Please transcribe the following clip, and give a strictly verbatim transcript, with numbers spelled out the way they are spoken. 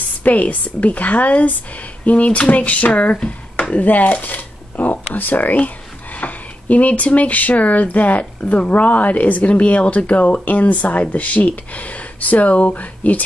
Space, because you need to make sure that, oh, sorry, you need to make sure that the rod is gonna be able to go inside the sheet. So you